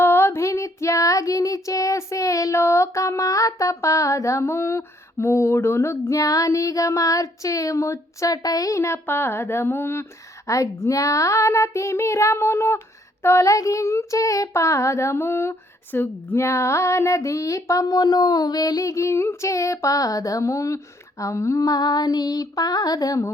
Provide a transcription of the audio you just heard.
లోభిని త్యాగిని చేసే లోకమాత పాదము, మూడును జ్ఞానిగా మార్చే ముచ్చటైన పాదము, అజ్ఞాన తిమిరమును తొలగించే పాదము, సుజ్ఞాన దీపమును వెలిగించే పాదము, అమ్మా నీ పాదము.